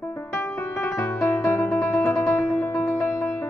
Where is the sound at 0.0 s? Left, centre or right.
Left.